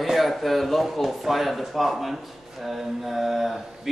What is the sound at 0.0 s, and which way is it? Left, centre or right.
Speech, centre.